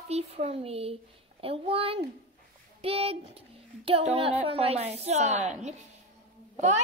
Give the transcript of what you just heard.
For me and one big donut for my son. Bye.